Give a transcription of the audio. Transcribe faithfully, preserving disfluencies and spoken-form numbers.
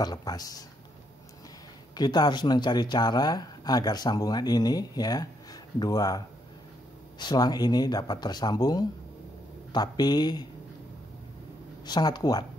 Terlepas. Kita harus mencari cara agar sambungan ini ya, dua selang ini dapat tersambung, tapi sangat kuat.